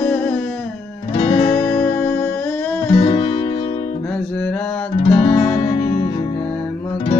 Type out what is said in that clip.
नजर आता नहीं है मगर।